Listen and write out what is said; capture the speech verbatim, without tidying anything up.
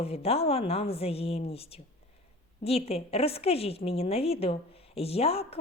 Відповідала нам взаємністю. Діти, розкажіть мені на відео, як